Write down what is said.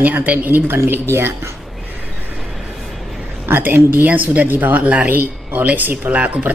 ATM ini bukan milik dia. ATM dia sudah dibawa lari oleh si pelaku.